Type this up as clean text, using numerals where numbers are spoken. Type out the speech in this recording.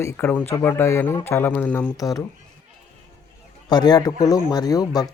ఇక్కడ ఉంచబడ్డాయని చాలామంది నమ్ముతారు. పర్యాటకులు మరియు.